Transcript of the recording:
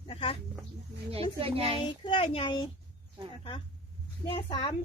นะคะ ใหญ่ มัน เครือใหญ่ เครือใหญ่นะคะ เนี่ยสาม